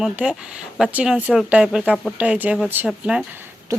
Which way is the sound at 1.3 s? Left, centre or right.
Centre.